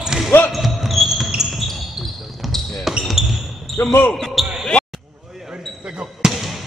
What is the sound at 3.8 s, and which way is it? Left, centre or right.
Speech, left.